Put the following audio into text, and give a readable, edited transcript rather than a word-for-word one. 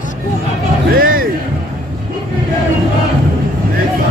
Ei!